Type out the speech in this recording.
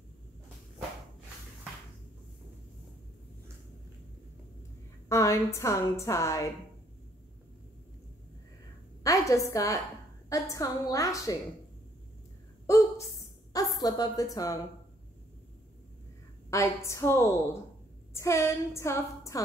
I'm tongue-tied. I just got a tongue lashing. Oops, a slip of the tongue. I told 10 tough tongue.